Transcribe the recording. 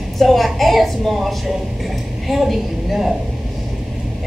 So I asked Marshall, how do you know?